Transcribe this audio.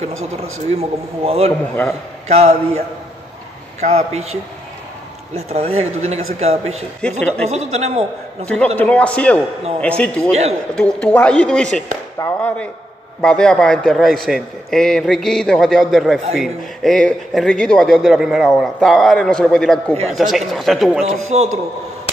Que nosotros recibimos como jugador Como jugador. Cada día, cada pitcher, la estrategia que tú tienes que hacer cada pitcher. Sí, Nosotros tenemos. Tú no vas ciego. No, es decir, ciego. Tú vas allí y tú dices: "Tavares batea para el right center. Enriquito es bateador de right field. Enriquito bateador de la primera ola. Tavares no se le puede tirar curva". Entonces tú, Nosotros.